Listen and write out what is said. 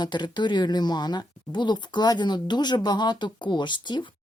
На територію лимана було вкладено дуже багато коштів.